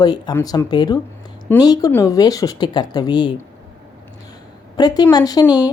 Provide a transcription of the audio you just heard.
అంశం పేరు నీకు నువ్వే సృష్టికర్తవి. ప్రతి మనిషిని.